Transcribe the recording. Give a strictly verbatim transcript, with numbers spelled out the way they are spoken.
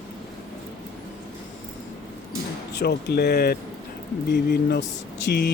Chocolate, বিভিন্ন chips.